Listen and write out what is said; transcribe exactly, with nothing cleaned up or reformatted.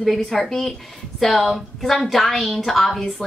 The baby's heartbeat. So, because I'm dying to obviously